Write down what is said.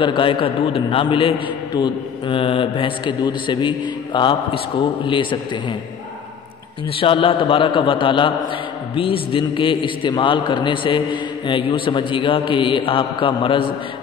अगर गाय का दूध ना मिले तो भैंस के दूध से भी आप इसको ले सकते हैं। इंशाअल्लाह तबारक व तआला 20 दिन के इस्तेमाल करने से यूँ समझिएगा कि ये आपका मरज़।